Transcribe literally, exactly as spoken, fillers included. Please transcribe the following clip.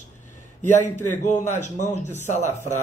e a entregou nas mãos de Salafrá.